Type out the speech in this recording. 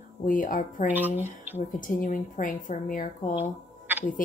We are praying, we're continuing praying for a miracle. We thank